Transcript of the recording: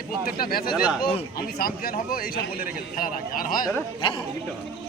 প্রত্যেকটা ম্যাচে জিতবো, আমি চ্যাম্পিয়ন হবো, এইসব বলে রেখেছে খেলার আগে। আর হয় হ্যাঁ।